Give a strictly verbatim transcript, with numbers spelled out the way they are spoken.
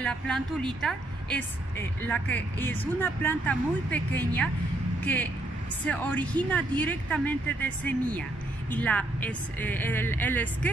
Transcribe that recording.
La plantulita es, eh, la que es una planta muy pequeña que se origina directamente de semilla y la, es, eh, el, el esqueje.